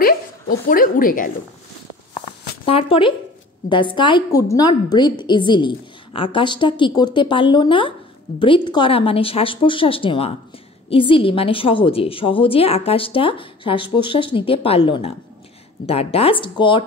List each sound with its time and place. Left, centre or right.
0.0 s speech: left
2.6 s a woman's voice: left